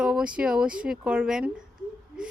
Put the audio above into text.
অবশ্যই অবশ্যই করবেন।